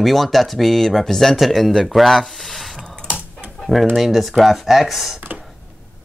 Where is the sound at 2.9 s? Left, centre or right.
Right.